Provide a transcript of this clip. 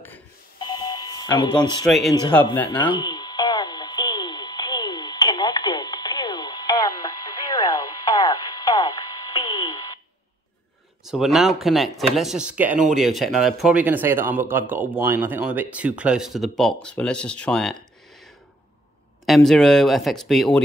And we've gone straight into HubNet now. N-E-T connected to M0FXB. So we're now connected. Let's just get an audio check. Now they're probably going to say that I've got a whine. I think I'm a bit too close to the box, but let's just try it. M0FXB audio.